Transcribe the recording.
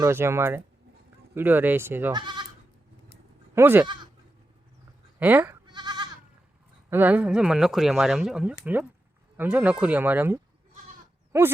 છે અમારે પીડ્યો રહે છે. જો શું છે? હે, સમજો, મને નખુરી અમારે, સમજો સમજો સમજો સમજો, નખુરી અમારે, સમજો. શું છે?